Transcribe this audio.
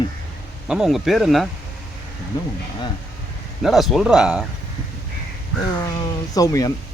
மாமா, உங்கள் பேர் என்ன? என்ன? என்னடா சொல்கிறா? சௌமியன்.